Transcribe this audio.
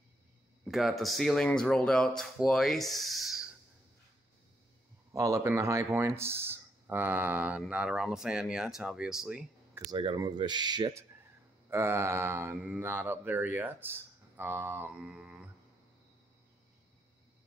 Got the ceilings rolled out twice. All up in the high points. Not around the fan yet, obviously, because I got to move this shit. Not up there yet.